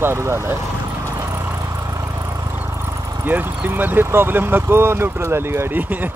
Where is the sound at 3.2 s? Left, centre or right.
Right.